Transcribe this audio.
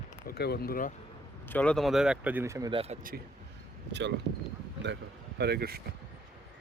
ওকে বন্ধুরা, চলো তোমাদের একটা জিনিস আমি দেখাচ্ছি, চলো দেখো। হরে কৃষ্ণ।